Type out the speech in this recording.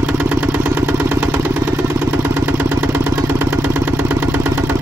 (no speech)